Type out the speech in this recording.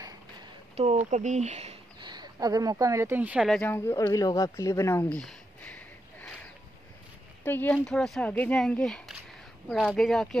तो कभी अगर मौका मिले तो इंशाल्लाह जाऊंगी और व्लॉग आपके लिए बनाऊंगी। तो ये हम थोड़ा सा आगे जाएंगे और आगे जाके।